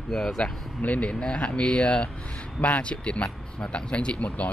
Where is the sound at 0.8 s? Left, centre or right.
Left.